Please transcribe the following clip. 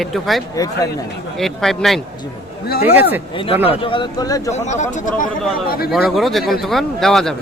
825 859। 859। ঠিক আছে, ধন্যবাদ। যোগাযোগ করলে যখন তখন বড় করে দেওয়া যাবে। বড় গরু যে কোনো তখন দেওয়া যাবে।